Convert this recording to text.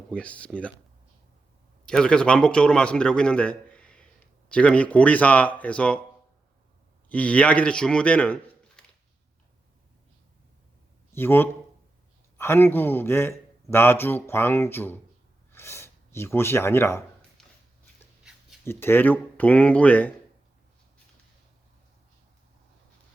보겠습니다. 계속해서 반복적으로 말씀드리고 있는데 지금 이 고리사에서 이 이야기들이 주무대는 이곳 한국의 나주, 광주 이곳이 아니라 이 대륙 동부의